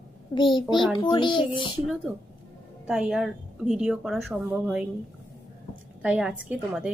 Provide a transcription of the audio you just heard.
ওর aunty এসে গিয়েছিল তো, তাই আর ভিডিও করা সম্ভব হয়নি। তাই আজকে তোমাদের।